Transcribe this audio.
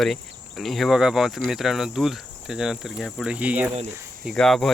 आणि हे बघा मित्रांनो दूध. त्याच्यानंतर घ्या पुढे ही एक ही गाभण.